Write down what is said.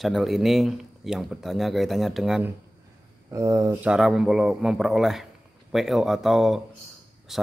Channel ini yang bertanya kaitannya dengan cara memperoleh PO atau.